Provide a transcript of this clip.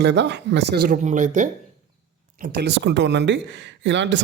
లేదా మెసేజ్ రూపంలో అయితే తెలుసుకుంటూ ఉండండి. ఇలాంటి.